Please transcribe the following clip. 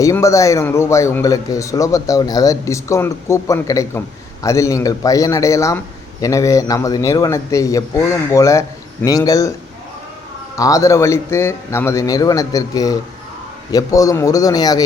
50,000 ரூபாய் உங்களுக்கு சுலப தவணை, அதாவது டிஸ்கவுண்ட் கூப்பன் கிடைக்கும். அதில் நீங்கள் பயனடையலாம். எனவே நமது நிறுவனத்தை எப்போதும் போல நீங்கள் ஆதரவளித்து நமது நிறுவனத்திற்கு எப்போதும் உறுதுணையாக.